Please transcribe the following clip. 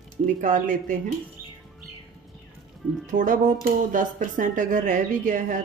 निकाल लेते हैं। थोड़ा बहुत तो 10% अगर रह भी गया है।